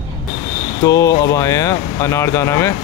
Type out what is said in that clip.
तो अब आए हैं अनारदाना में।